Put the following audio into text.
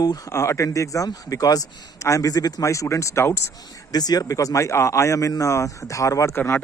Attend the exam because I am busy with my students' doubts this year, because I am in Dharwad, Karnataka.